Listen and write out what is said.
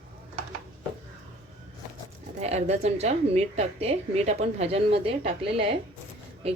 आता हे अर्धा चमचा मीठ टाकते. मीठ आपण भाज्यांमध्ये टाकलेलं आहे. एक.